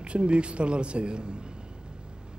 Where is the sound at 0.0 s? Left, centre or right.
Right.